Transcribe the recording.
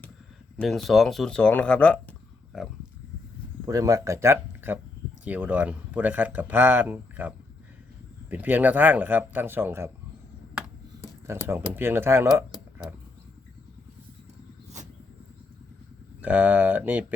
1202นะครับเนาะ ครับ ผู้ใดมักกะจัดครับเจอุดรผู้ใดคัดกับพานครับ เป็นเพียงแนวทางแหละครับทั้งช่องครับ ทั้งช่องเป็นเพียงแนวทางเนาะครับ ก็นี่